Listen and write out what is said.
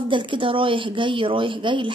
أفضل كده رايح جاي رايح جاي.